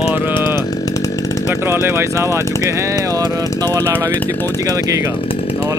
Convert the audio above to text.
और कटर वाले भाई साहब आ चुके हैं और नवा लाड़ा भी इतनी पहुंची का लगेगा। नवा।